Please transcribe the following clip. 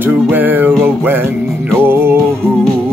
Where or when or who.